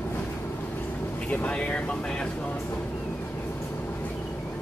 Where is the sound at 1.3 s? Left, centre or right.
Left.